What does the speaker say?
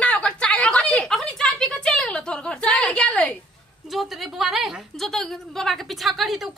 ना ओकर चाय कथी? अखनी चाय पी के चलि गेल तोहर घर। चलि गेलै। जो रे बुआ रे, जो तो बाबा के पीछा करही तो।